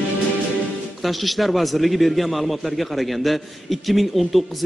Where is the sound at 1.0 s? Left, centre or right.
Centre.